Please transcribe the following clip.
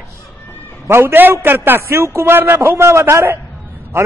ભવદેવ કરતા શિવકુમારના ભવમાં વધારે.